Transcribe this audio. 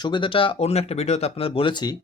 সুবিধাটা অন্য একটা ভিডিওতে আপনাদের বলেছি।